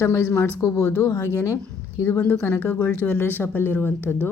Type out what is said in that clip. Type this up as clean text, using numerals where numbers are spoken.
Customise ಮಾಡಿಸ್ಕೋಬೋದು. ಹಾಗೆಯೇ ಇದು ಬಂದು ಕನಕ ಗೋಲ್ಡ್ ಜ್ಯುವೆಲ್ಲರಿ ಶಾಪಲ್ಲಿರುವಂಥದ್ದು.